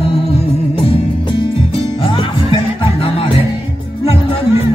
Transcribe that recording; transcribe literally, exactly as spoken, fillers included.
A fé tá na maré, na lâmina.